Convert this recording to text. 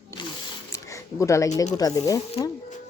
গোটা লাগলে গোটা দেবে। হ্যাঁ।